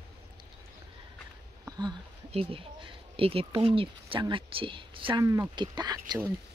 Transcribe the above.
아, 이게 뽕잎 장아찌 쌈 먹기 딱 좋은.